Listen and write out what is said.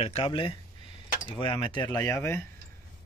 El cable y voy a meter la llave.